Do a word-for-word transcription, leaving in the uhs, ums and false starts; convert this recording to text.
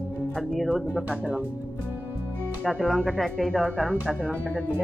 আর দিয়ে দেবো দুটো কাঁচা লঙ্কা। কাঁচা লঙ্কাটা একটাই দেওয়ার কারণ, কাঁচা লঙ্কাটা দিলে।